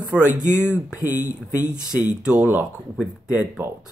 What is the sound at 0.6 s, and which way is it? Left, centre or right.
Speech, right.